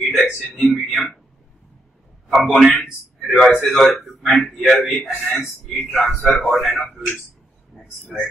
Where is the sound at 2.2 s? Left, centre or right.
Centre.